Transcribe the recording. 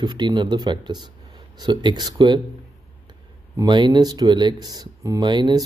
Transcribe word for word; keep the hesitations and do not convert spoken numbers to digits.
fifteen are the factors. So x square minus twelve x minus.